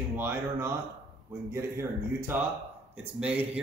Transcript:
Nationwide or not. We can get it here in Utah. It's made here.